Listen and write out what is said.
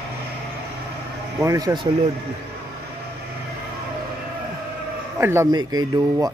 Mo ni siya sulod. Ay, lami kay duwa.